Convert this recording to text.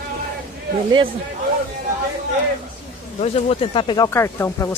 Beleza? Hoje eu vou tentar pegar o cartão pra vocês.